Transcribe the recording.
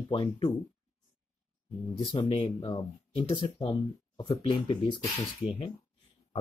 9.2, जिसमें हमने intercept form of a plane पे बेस्ड क्वेश्चंस किए हैं।